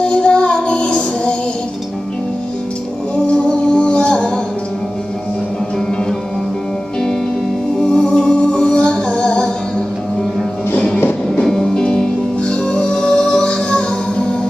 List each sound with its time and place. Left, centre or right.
0.0 s music: centre
3.3 s music: centre
7.8 s music: centre
11.4 s music: centre